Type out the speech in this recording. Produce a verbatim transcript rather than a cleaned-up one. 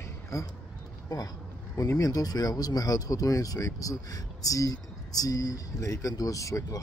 啊，哇，我里面很多水啊，为什么还要喝多点水？不是积积累更多水吗？